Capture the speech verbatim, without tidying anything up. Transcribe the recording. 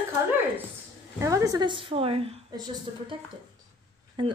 Colors. And what is this for? It's just to protect it. And